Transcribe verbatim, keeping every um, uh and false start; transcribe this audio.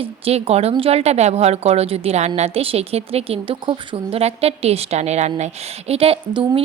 যে গরম জলটা ব্যবহার করো যদি রান্নাতে, সেক্ষেত্রে কিন্তু খুব সুন্দর একটা টেস্ট আনে রান্নায়। এটা দু মিনিট।